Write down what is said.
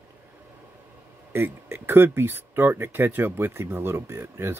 It could be starting to catch up with him a little bit as